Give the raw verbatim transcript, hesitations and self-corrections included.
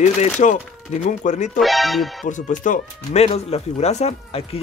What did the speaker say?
De hecho, ningún cuernito, ni por supuesto menos la figuraza. Aquí.